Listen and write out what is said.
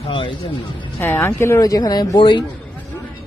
হ্যাঁ, আঙ্কেলের ওই যেখানে বড়ই।